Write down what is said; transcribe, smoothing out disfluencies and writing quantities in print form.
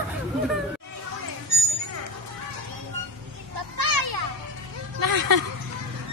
Papaya.